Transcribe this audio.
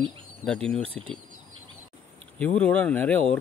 That university. இவரோட நிறைய work.